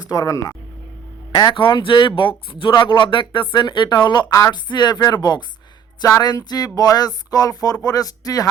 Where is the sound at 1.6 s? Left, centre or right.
Left.